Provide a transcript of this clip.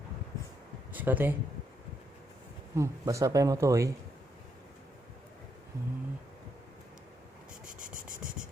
Iskate. Basa pa mo to eh.